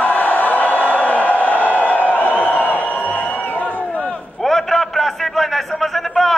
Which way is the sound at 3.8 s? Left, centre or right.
Left.